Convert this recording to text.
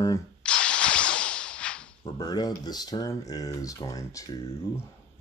Roberta, this turn, is going to